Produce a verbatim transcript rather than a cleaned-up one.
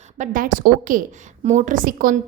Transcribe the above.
But that's okay. Motor ಸಿಕ್ಕೊಂತ.